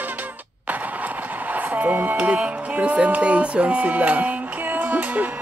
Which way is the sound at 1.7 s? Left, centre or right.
Right.